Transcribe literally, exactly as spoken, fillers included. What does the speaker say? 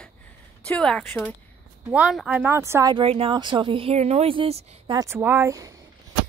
Two, actually. One, I'm outside right now, so if you hear noises, that's why.